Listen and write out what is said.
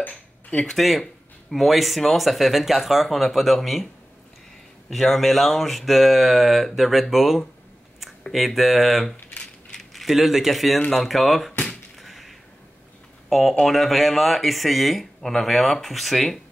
Écoutez, moi et Simon, ça fait 24 heures qu'on n'a pas dormi. J'ai un mélange de Red Bull et de pilules de caféine dans le corps. On a vraiment essayé, on a vraiment poussé.